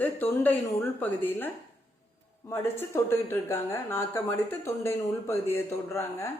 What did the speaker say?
தொண்டையின் உள்பகுதியில் மடித்து தொட்டுக்கிட்டு இருக்காங்க. நாக்கை மடித்து தொண்டையின் உள்பகுதியை தொடுறாங்க.